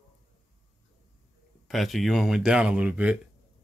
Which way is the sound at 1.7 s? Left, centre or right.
Centre.